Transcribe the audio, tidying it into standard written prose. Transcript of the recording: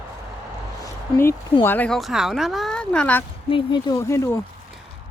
อันนี้หัวอะไรขาวๆน่ารักน่ารัก นี่ให้ดูให้ดู